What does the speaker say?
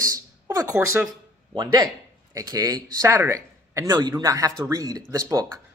Over the course of one day, aka Saturday. And no, you do not have to read this book.